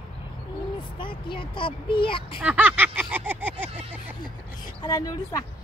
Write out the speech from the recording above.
Mimi sitaki hiyo tabia. Ananiuliza.